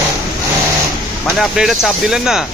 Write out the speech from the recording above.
মানে আপনি এটা চাপ দিলেন না।